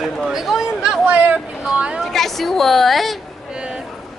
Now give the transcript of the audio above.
We're going that way, you liar. You guys see what? Yeah.